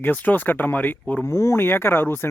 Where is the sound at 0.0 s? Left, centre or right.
Left.